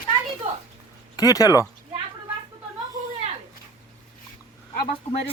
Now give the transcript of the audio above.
કી ઠેલો? આ બાસ્કુ મારી.